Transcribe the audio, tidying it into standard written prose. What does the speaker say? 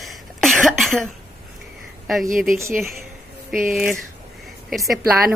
अब ये देखिए फिर से प्लान।